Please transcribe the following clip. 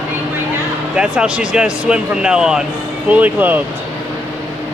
That's how she's gonna swim from now on, fully clothed.